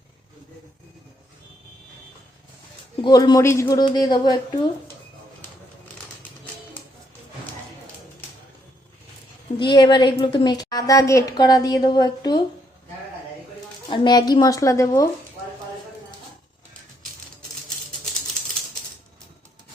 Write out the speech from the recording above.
গোলমরিচ গুঁড়ো দিয়ে দেবো একটু। দিয়ে এবার এগুলোকে মেখে আদা গেট করা দিয়ে দেবো একটু, আর ম্যাগি মশলা দেবো।